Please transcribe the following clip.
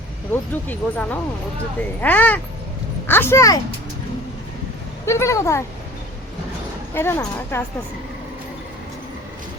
রৌদ্র কি গো জানো, রৌদ্রতে। হ্যাঁ আসে পিলপিলে কোথায়? এটা না একটা আসতেছে।